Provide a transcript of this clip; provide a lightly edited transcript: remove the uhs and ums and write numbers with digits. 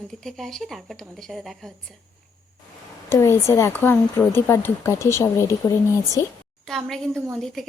মন্দির থেকে আসি, তারপর তোমাদের সাথে দেখা হচ্ছে। তো এই যে দেখো, আমি প্রদীপ আর ধূপকাঠি সব রেডি করে নিয়েছি। তো আমরা কিন্তু মন্দির থেকে